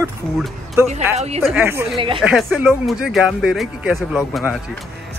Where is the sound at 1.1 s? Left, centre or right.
Right.